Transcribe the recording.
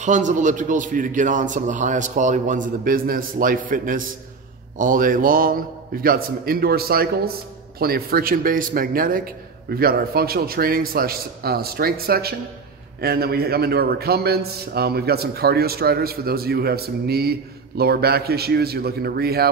Tons of ellipticals for you to get on, some of the highest quality ones in the business, Life Fitness all day long. We've got some indoor cycles, plenty of friction-based magnetic. We've got our functional training slash strength section. And then we come into our recumbents. We've got some cardio striders for those of you who have some knee, lower back issues, you're looking to rehab.